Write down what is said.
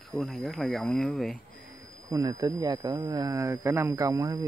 Khu này rất là rộng nha quý vị. Khu này tính ra cỡ 5 công á.